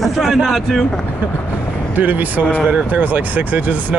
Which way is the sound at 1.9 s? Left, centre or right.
Right.